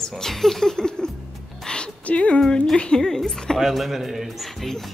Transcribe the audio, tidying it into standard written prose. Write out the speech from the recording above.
Dude, your hearing's My limit is 18.